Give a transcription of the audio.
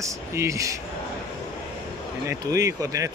Y tenés tu hijo, tenés